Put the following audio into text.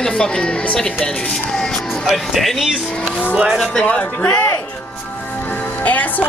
A fucking, it's like a Denny's. A Denny's? Slash Hey! Asshole.